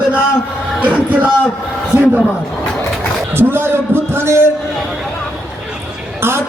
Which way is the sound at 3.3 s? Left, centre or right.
Right.